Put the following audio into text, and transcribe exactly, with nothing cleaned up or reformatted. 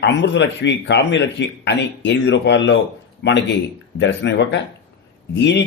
అమృతలక్ష్మి, కామ్యలక్ష్మి అని ఎనిమిది రూపాయల్లో మనకి దర్శనం ఇవ్వక దీనికి.